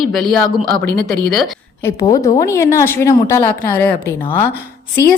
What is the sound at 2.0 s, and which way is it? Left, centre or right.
A woman's voice, centre.